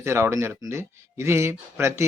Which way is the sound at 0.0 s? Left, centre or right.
Right.